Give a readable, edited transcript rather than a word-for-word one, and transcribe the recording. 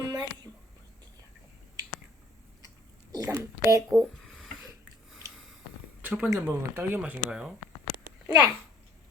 맛을 먹어볼게요. 이건 빼고. 첫 번째 먹은 건 딸기 맛인가요? 네.